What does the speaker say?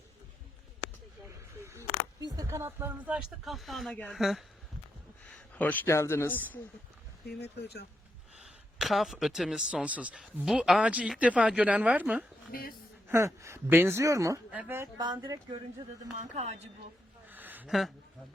Biz de kanatlarımızı açtık, Kaf Dağı'na geldik. Hoş geldiniz. Hoş bulduk. Kıymetli hocam. Kaf ötemiz sonsuz. Bu ağacı ilk defa gören var mı? Biz. Heh, benziyor mu? Evet, ben direkt görünce dedim manka ağacı bu.